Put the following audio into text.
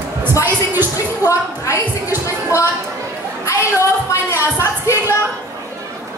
Zwei sind gestrichen worden, drei sind gestrichen worden. I love meine Ersatzkegler.